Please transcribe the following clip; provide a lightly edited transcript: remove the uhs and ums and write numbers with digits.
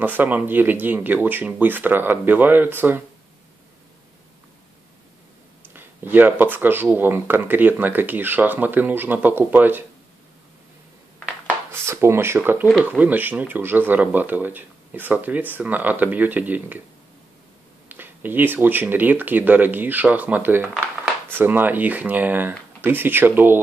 На самом деле деньги очень быстро отбиваются. Я подскажу вам конкретно, какие шахматы нужно покупать, с помощью которых вы начнете уже зарабатывать и, соответственно, отобьете деньги. Есть очень редкие, дорогие шахматы. Цена ихняя $1000.